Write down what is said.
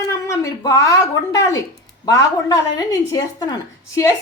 అమ్మ మీరు బాగుండాలి, బాగుండాలని నేను చేస్తున్నాను. చేసి.